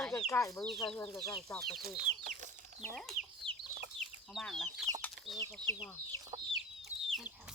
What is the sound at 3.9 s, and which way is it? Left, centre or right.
Chicken, centre.